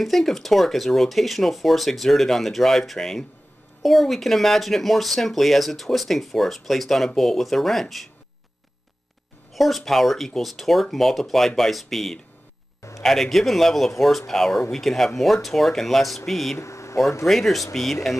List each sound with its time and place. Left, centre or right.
0.0 s speech: centre
9.5 s speech: centre
16.5 s a sound: left
17.3 s speech: centre